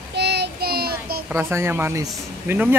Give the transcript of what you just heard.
Rasanya manis. Minumnya.